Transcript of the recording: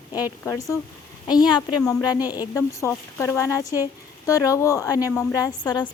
Add કરશું. અહીંયા આપણે મમરાને એકદમ સોફ્ટ કરવાના છે, તો રવો અને મમરા સરસ.